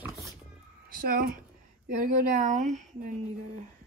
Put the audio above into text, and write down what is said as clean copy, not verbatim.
So you gotta go down, then you gotta.